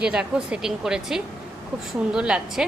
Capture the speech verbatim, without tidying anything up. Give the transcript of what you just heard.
যে দেখো সেটিং করেছি, খুব সুন্দর লাগছে।